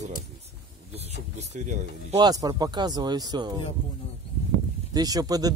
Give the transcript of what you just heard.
Разницы. Чтобы удостоверяла личность. Паспорт показывай и все. Я понял. Ты еще ПДД.